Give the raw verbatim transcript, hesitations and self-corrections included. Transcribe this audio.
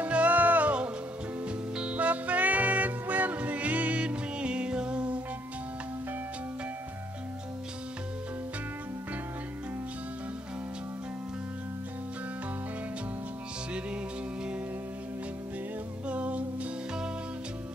Know my faith will lead me on. Sitting here in limbo.